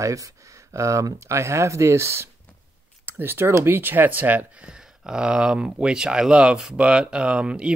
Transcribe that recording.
I have this Turtle Beach headset, which I love, but